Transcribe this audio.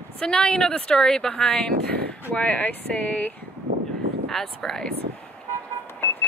So now you know the story behind why I say ASPRIZE.